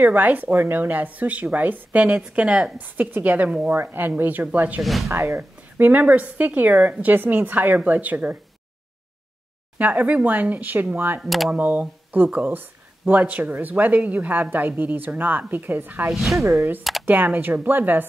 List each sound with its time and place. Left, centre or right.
0.0 s speech: centre
5.0 s speech: right
9.8 s speech: centre
11.1 s speech: centre
11.5 s speech: centre
16.1 s speech: centre
16.3 s speech: right
17.0 s speech: right